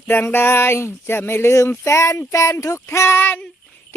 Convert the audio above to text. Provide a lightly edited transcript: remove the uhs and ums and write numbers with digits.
ดังได้จะไม่ลืมแฟนแฟนทุกท่าน